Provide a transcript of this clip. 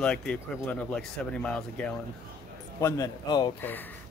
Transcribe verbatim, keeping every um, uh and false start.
Like the equivalent of like seventy miles a gallon. One minute. Oh, okay.